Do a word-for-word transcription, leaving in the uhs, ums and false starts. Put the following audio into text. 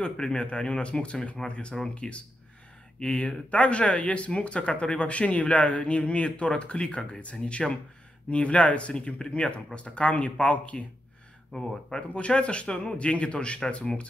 Вот предметы, они у нас мукца мехмат хисарон кис. И также есть мукца, которые вообще не являются, не имеют торат кли, как говорится, ничем не являются никаким предметом, просто камни, палки. Вот. Поэтому получается, что, ну, деньги тоже считаются мукцией.